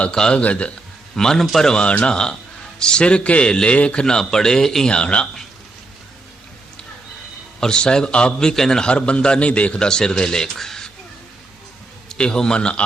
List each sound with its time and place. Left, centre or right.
0.1 s a man's voice: centre
0.3 s a man's voice: left
1.1 s a man's voice: centre
1.8 s a man's voice: left
4.9 s a man's voice: left
7.6 s a man's voice: centre
12.1 s a man's voice: centre